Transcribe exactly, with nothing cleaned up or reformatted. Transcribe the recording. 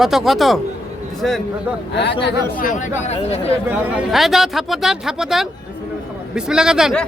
কত কত? এই দাও, থাপ্পড় দেন, থাপ্পড় দেন, বিসমিল্লাহ করে দেন।